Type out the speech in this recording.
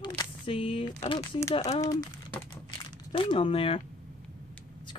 I don't see the thing on there. It's